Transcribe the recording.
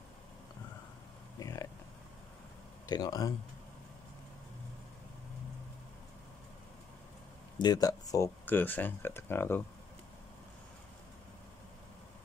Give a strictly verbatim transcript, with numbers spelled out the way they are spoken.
Ni height. Tengok ah. Dia tak fokus eh kat tengah tu.